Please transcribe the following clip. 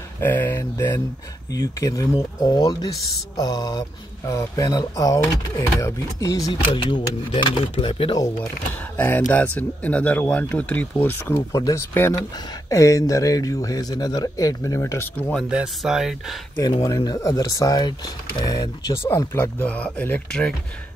And then you can remove all this panel out, and it'll be easy for you when then you flip it over. And that's another 1 2 3 4 screw for this panel, and the radio has another 8 millimeter screw on that side and one on the other side. And just unplug the electric.